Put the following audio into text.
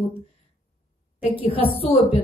Вот таких особенных.